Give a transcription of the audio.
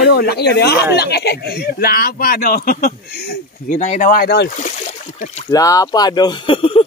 Ano, laki yun, eh. Laki. Lapad, oh. Kita-kita ba, idol? Lapad, oh.